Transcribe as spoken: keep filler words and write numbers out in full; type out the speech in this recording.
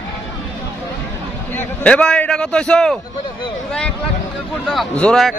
এ ভাই এটা কত হইছো? জোড়া এক।